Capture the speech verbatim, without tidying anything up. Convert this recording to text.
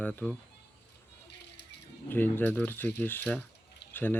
জিন জাদুর চিকিৎসা চ্যানেল।